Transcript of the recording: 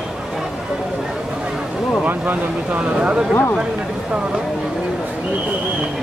Van చంపిస్తా ఉన్నారు.